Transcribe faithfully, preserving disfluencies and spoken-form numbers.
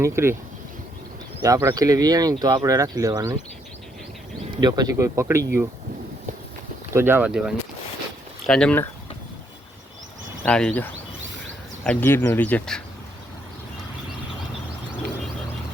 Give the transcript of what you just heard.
નીકળી જો આપણા ખીલે વિયાણી તો આપણે રાખી લેવાની, જો પછી કોઈ પકડી ગયું તો જવા દેવાની. કાં જમના? આ રહી જો આ ગીરનું રિજેક્ટ.